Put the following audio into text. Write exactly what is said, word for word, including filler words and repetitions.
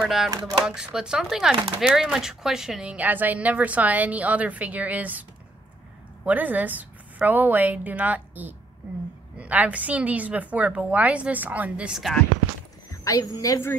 Out of the box, but something I'm very much questioning, as I never saw any other figure, is what is this? Throw away, do not eat. I've seen these before, but why is this on this guy? I've never